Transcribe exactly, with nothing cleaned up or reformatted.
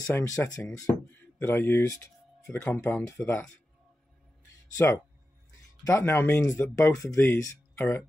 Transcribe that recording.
Same settings that I used for the compound for that. So that now means that both of these are at